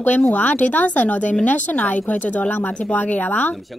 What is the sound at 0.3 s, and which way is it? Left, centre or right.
Speech, left.